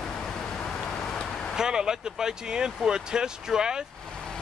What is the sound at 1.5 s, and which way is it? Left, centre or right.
Speech, centre.